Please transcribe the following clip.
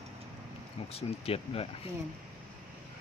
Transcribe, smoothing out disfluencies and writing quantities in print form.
607ด้วย แม่น